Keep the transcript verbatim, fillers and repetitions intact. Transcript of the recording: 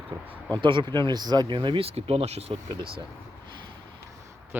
Вантажопідйомність задньої навіски тонна шістсот п'ятдесят.